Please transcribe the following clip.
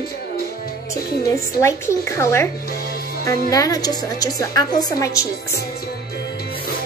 Taking this light pink color, and then I just adjust the apples on my cheeks.